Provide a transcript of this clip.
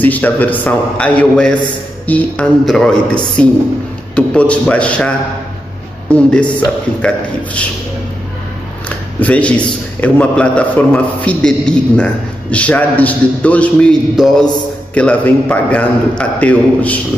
Existe a versão iOS e Android. Sim, tu podes baixar um desses aplicativos. Veja isso, é uma plataforma fidedigna, já desde 2012 que ela vem pagando até hoje.